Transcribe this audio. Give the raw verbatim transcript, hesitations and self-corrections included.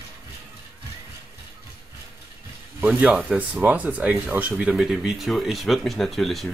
Und ja, das war's jetzt eigentlich auch schon wieder mit dem Video. Ich würde mich natürlich